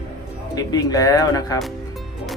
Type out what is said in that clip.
ริบบิ้นแล้วนะครับ